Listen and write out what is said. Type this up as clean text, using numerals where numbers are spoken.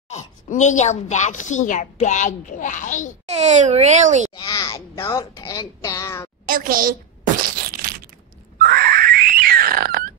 You know vaccines are bad, right? Oh, really? Yeah, don't take them. Okay.